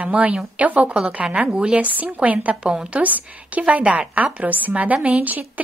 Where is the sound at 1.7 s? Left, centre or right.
Right.